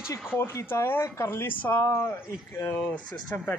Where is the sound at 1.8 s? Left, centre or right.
Left.